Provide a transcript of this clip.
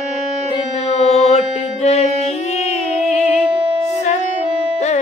तिन ओट गई। संत।